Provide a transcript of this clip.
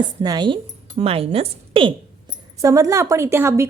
9 minus 10. समजलं? आपण इथे हा बी.